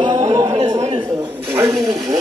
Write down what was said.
아이고.